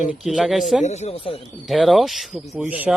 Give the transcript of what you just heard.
কি লাগাইছেন? ঢেঁড়স, পুঁইশাক।